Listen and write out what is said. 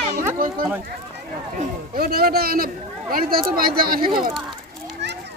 বাড়ি যা তো, বাড়ি যা, আসে খাবার।